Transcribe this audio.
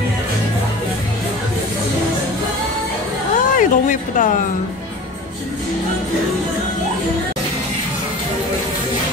아, 이거 너무 예쁘다.